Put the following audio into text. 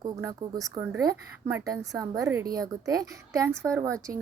ಕೂಗನ್ನ ಕೂಗಿಸ್ಕೊಂಡ್ರೆ mutton sambar ರೆಡಿಯಾಗುತ್ತೆ. Thanks for watching.